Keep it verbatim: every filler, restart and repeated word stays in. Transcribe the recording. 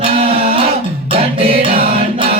தன்னே நானா.